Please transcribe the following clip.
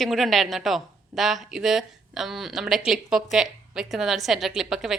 കൂടി ഉണ്ടായിരുന്നു കേട്ടോ. ദാ ഇത് നമ്മുടെ ക്ലിപ്പൊക്കെ വെക്കുന്നതാണ്, സെൻറ്റർ ക്ലിപ്പൊക്കെ.